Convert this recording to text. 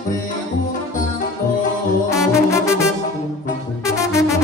Preguntando.